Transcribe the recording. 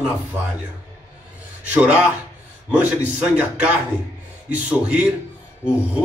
Navalha. Chorar mancha de sangue a carne e sorrir o